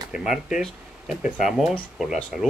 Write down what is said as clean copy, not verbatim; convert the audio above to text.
Este martes empezamos por la salud.